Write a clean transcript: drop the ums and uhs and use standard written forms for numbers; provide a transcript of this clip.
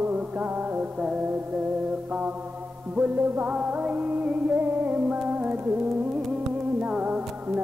का सदका बुलवाइए मदीना।